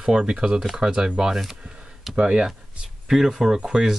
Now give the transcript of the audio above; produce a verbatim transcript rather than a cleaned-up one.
Before because of the cards I've bought in. But yeah, it's beautiful Rayquaza.